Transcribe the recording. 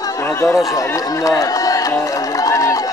وهذا راجع لأن.